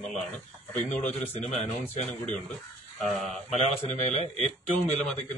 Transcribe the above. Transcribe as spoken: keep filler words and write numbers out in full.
എന്നുള്ളതാണ്. അപ്പൊ ഇന്നിവിടെ വെച്ചൊരു സിനിമ അനൗൺസ് ചെയ്യാനും കൂടിയുണ്ട്. ആ, മലയാള സിനിമയിലെ ഏറ്റവും വിലമതിക്കുന്ന.